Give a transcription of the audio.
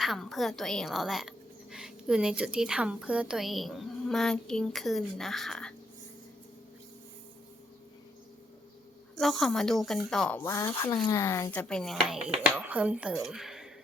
ทำเพื่อตัวเองแล้วแหละ อยู่ในจุดที่ทำเพื่อตัวเองมากยิ่งขึ้นนะคะ เราขอมาดูกันต่อว่าพลังงานจะเป็นยังไงอีกเนาะเพิ่มเติม